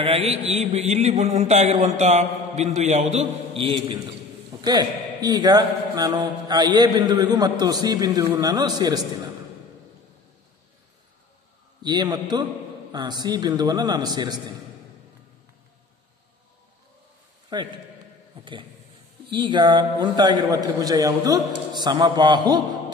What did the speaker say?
ಹಾಗಾಗಿ ಇಲ್ಲಿ ಉಂಟಾಗಿರುವಂತಹ ಬಿಂದು ಯಾವುದು? ಎ ಬಿಂದು. ಓಕೆ, ಈಗ ನಾನು ಆ ಎ ಬಿಂದುವಿಗೂ ಮತ್ತು ಸಿ ಬಿಂದುವಿಗೂ ನಾನು ಸೇರಿಸ್ತೀನಿ. ನಾನು ಎ ಮತ್ತು ಸಿ ಬಿಂದುವನ್ನು ನಾನು ಸೇರಿಸ್ತೀನಿ. Right, okay. ಈಗ ಉಂಟಾಗಿರುವ ತ್ರಿಭುಜ ಯಾವುದು? ಸಮಬಾಹು.